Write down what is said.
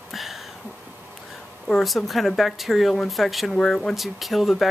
Or some kind of bacterial infection where once you kill the